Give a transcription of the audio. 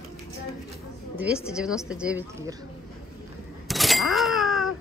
299 лир.